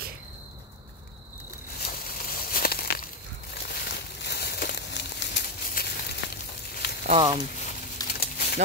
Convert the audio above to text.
No.